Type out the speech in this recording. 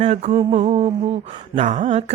నగుమోము నా.